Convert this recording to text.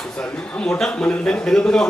Moo tax ma ne da nga bëgg a wax.